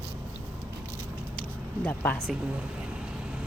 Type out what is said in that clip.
Dapa siguro.